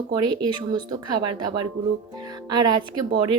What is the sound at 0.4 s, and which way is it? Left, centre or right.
Speech, centre.